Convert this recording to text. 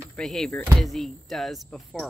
behavior Izzy does before.